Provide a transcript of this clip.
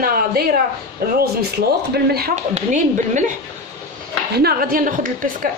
أنا دايرة الروز مسلوق بالملحه، بنين بالملح. هنا غادي ناخذ.